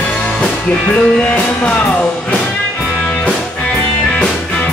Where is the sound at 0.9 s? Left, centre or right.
Centre.